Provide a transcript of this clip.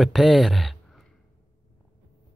Pere.